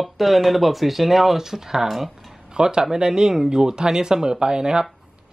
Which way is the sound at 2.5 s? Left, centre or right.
Centre.